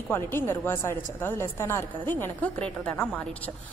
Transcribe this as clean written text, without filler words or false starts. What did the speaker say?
Inequality இங்கே reverse ஆயிடுச்சு. அதாவது லெஸ் தேனாக இருக்கிறது இங்கே எனக்கு கிரேட்டர் தேனாக மாறிடுச்சு.